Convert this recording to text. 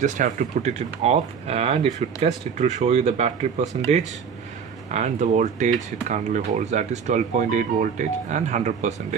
Just have to put it in off, and if you test, it will show you the battery percentage and the voltage it currently holds, that is 12.8 voltage and 100%.